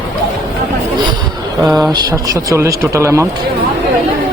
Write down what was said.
740 total amount.